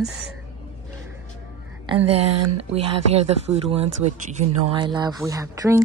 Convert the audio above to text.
And then we have here the food ones, which you know I love. We have drinks.